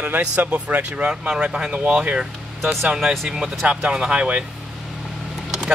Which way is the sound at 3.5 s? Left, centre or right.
Right.